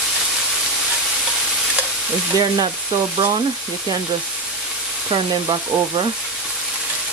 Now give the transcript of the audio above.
If they're not so brown, you can just turn them back over.